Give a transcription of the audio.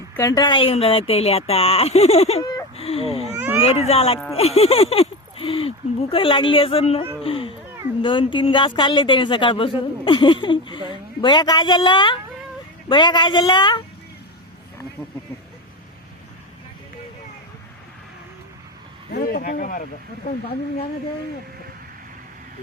कंटाळा येऊन राहिला त्याले आता. घरी जा लागते. भूक लागली असेल ना. दोन तीन घास खाल्ले त्याने सकाळपासून. बया, काय झालं? बया, काय झालं? बांधून घ्या ना ते.